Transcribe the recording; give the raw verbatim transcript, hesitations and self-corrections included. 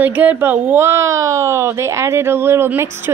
Good, but whoa, they added a little mix to